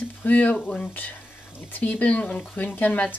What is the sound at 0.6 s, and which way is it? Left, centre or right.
Speech, centre.